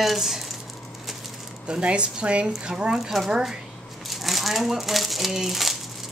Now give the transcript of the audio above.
Is the nice plain cover on cover, and I went with a